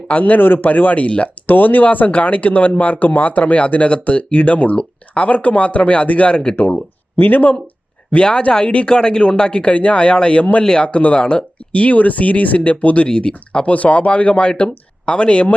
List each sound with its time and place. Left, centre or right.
0.1 s speech: left
1.5 s speech: left
6.6 s speech: left
8.1 s speech: left
10.6 s speech: centre
10.8 s speech: left
11.8 s speech: left
13.7 s speech: left